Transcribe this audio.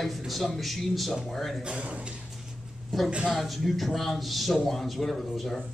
In some machine somewhere, anyway. Protons, neutrons, so ons, whatever those are.